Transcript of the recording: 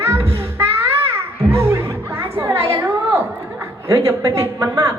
เอาสิป้า ป้าชื่ออะไรอะลูก เฮ้ยอย่าไปติดมันมาก